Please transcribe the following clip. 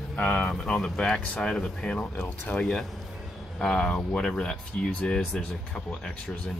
And on the back side of the panel, it'll tell you whatever that fuse is. There's a couple of extras in